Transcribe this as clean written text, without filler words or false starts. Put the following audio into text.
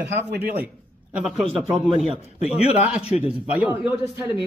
Have we really ever caused a problem in here? But your attitude is vile. Well, you're just telling me.